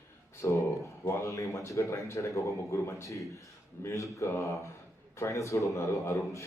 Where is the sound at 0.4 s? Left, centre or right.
Left.